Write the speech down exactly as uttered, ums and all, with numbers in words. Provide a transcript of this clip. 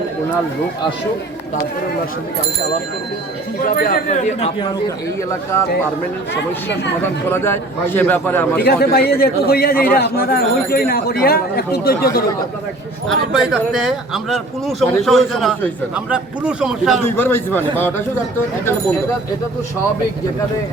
ওনার লোক আসুক, তারপরে ওনার সাথে কালকে আলাপ করবো কিভাবে আপনাদের আপনাদের এই এলাকার পার্মানেন্ট সমস্যা সমাধান করা যায় সে ব্যাপারে আমার ঠিক আছে ভাই, যেহেতু হইয়া যাইরা আপনারা হইচই না করিয়া একটু ধৈর্য ধরুন। আরিফ ভাই থাকতে আমরা কোনো সমস্যা হয়েছে না, আমরা কোনো সমস্যা দুইবার পাইছি পানি, বারোটা থাকতো এটা বন্ধ। এটা এটা তো স্বাভাবিক, যেখানে।